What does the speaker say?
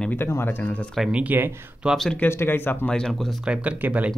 अभी तक हमारा चैनल सब्सक्राइब नहीं किया है तो आपसे रिक्वेस्ट है गाइस, आप हमारे चैनल को सब्सक्राइब करके बेल आइकन।